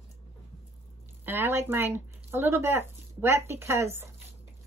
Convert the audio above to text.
And I like mine a little bit wet because